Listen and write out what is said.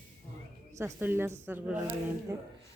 চাস্তল্লা চাচার ঘরর বেয়াইন্তে।